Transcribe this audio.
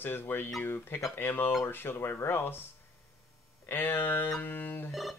Where you pick up ammo or shield or whatever else. And